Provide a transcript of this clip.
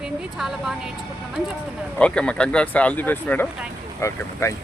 చాలా బాగా నేర్చుకుంటున్నామని చెప్తున్నారు. ఓకే అమ్మా, congrats, all the best madam. Thank you. Okay అమ్మా, thank you.